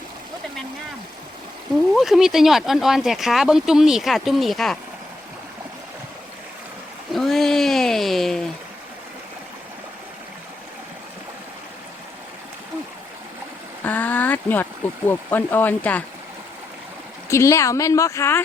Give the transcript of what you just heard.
ว่าแต่แม่นงาม อู้ยคือมีแต่ยอดอ่อนๆแต่ขาเบิ่งจุ่มนี่ค่ะ จุ่มนี่ค่ะโอ้ย อาดยอดอวบๆอ่อนๆจ้ะ กินแล้วแม่นบ่คะ